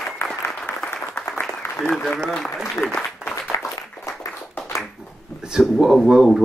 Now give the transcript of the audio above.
Cheers, everyone. Thank you. So what a world.